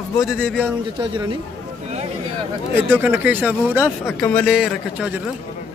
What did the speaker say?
Booda deebi'aa nuun jechaa jiranii. Iddoo kana keessaa bahuudhaaf akka malee rakkachaa jirra.